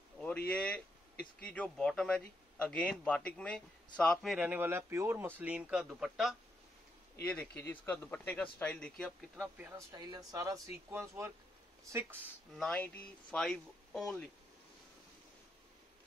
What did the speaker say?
और ये इसकी जो बॉटम है जी अगेन बाटिक में, साथ में रहने वाला है प्योर मसलिन का दुपट्टा। ये देखिए जी इसका दुपट्टे का स्टाइल देखिए आप, कितना प्यारा स्टाइल है, सारा sequence work, 695 only.